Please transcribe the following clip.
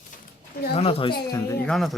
하나 더 있을 텐데. 이거 하나 더.